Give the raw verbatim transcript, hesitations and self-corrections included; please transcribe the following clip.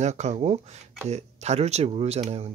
연약하고 이제 다룰 줄 모르잖아요.